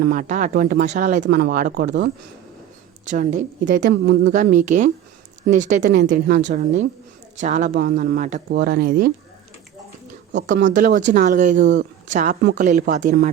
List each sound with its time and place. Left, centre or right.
0.0 s speech: right
3.1 s speech: right
10.7 s speech: right
11.6 s speech: right
12.0 s speech: right